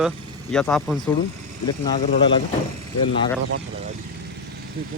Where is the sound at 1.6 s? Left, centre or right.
Centre.